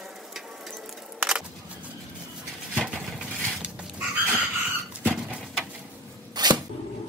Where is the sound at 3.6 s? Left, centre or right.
Centre.